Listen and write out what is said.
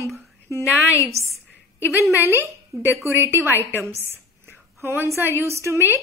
Knives, even many decorative items. Horns are used to make